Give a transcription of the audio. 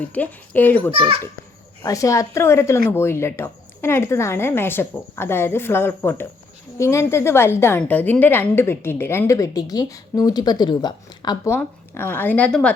7 പൊട്ട് കിട്ടി. പക്ഷേ അത്ര ഉയരത്തിലൊന്നും പോയില്ല കേട്ടോ. അതിനടുത്തതാണ് മേശപ്പൂ, അതായത് ഫ്ലവർ പോട്ട്. ഇങ്ങനത്തേത് വലുതാണ് കേട്ടോ. ഇതിന്റെ 2 പെട്ടിയുണ്ട്. 2 പെട്ടിക്ക് 110 രൂപ. അപ്പോൾ അതിന്റെ അകത്തും.